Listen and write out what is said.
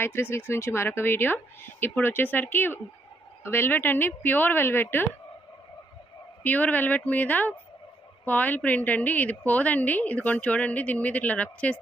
Gayatri silks నుంచి మరొక video. ఇప్పుడు వచ్చేసరికి వెల్వెట్ అండి, pure velvet. Pure velvet మీద ఫాయిల్ ప్రింట్ అండి. ఇది పోదండి. ఇది కొంచెం చూడండి, దీని మీద ఇట్లా రబ్ చేస్తే.